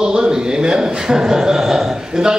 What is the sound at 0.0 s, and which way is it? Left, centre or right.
A man's voice, centre.